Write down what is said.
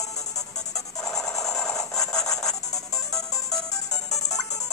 (no speech)